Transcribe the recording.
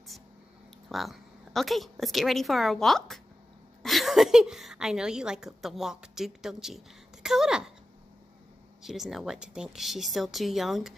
Well, okay, let's get ready for our walk. I know you like the walk, Duke, don't you? Dakota! She doesn't know what to think. She's still too young.